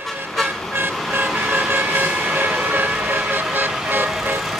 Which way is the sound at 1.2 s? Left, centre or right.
Right.